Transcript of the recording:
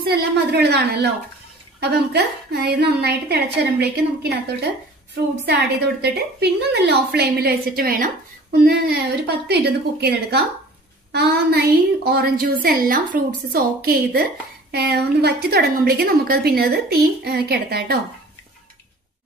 എല്ലാം മധുരമുള്ളതാണല്ലോ. അപ്പൊ നമുക്ക് ഇത് നന്നായിട്ട് തിളച്ച് വരുമ്പോഴേക്കും നമുക്ക് ഇതിനകത്തോട്ട് ഫ്രൂട്ട്സ് ആഡ് ചെയ്ത് കൊടുത്തിട്ട് പിന്നെ ഒന്ന് ലോ ഫ്ലെയിമിൽ വെച്ചിട്ട് വേണം ഒന്ന് ഒരു 10 മിനിറ്റ് ഒന്ന് കുക്ക് ചെയ്തെടുക്കാം. ആ നൈ ഓറഞ്ച് ജ്യൂസ് എല്ലാം ഫ്രൂട്ട്സ് സോക്ക് ചെയ്ത് ഒന്ന് വറ്റി തുടങ്ങുമ്പോഴേക്കും നമുക്കത് പിന്നെ അത് തീ കിടത്താം കേട്ടോ.